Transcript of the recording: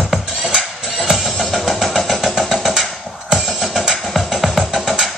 (no speech)